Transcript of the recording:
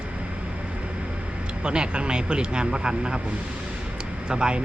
แผนกข้างในผลิตงานบ่ทันนะครับผม สบาย